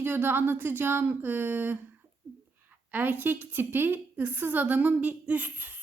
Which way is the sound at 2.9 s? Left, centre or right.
Right.